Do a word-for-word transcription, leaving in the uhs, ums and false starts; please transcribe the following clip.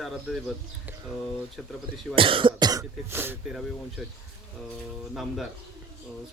आराध्य दैवत अ, छत्रपती शिवाजी महाराज यांचे थेट तेरावे वंशज अ, नामदार अ,